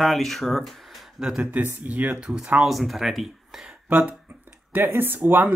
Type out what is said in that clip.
Entirely sure that it is year 2000 ready. But there is one